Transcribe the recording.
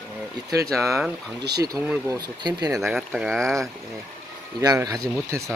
이틀 전 광주시 동물보호소 캠페인에 나갔다가 입양을 가지 못해서.